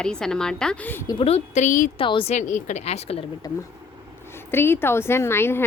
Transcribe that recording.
శారీస్ అనమాట. ఇప్పుడు 3000, ఇక్కడ యాష్ కలర్ పెట్టమ్మా, 3900.